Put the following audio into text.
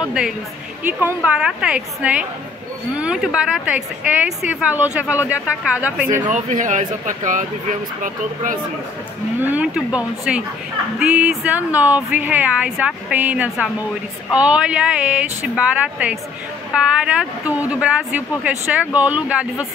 Modelos. E com Baratex, né? Muito Baratex. Esse valor já é valor de atacado apenas. R$19 atacado e viemos para todo o Brasil. Muito bom, gente. R$19 apenas, amores. Olha este Baratex para todo o Brasil, porque chegou o lugar de você.